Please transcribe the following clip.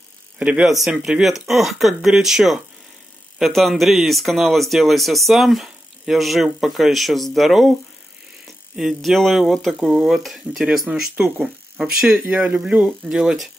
Ребят, всем привет! Ох, как горячо! Это Андрей из канала «Сделай все сам». Я жив, пока еще здоров. И делаю вот такую вот интересную штуку. Вообще, я люблю делать.